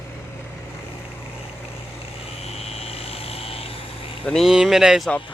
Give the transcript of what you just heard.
ตอนนี้ไม่ได้สอบ